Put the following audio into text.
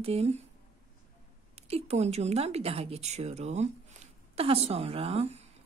İlk boncuğumdan bir daha geçiyorum. Daha sonra.